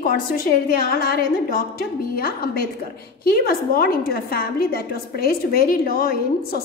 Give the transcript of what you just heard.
Constitution എഴുതിയ ആൾ ആരായിരുന്നു? Doctor B R. Ambedkar. He was born into a family that was placed very low in